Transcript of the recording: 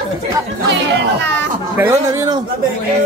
¿De dónde vino?